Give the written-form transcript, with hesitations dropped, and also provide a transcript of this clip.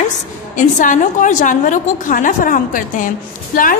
इंसानों को और जानवरों को खाना फराहम करते हैं। प्लांट।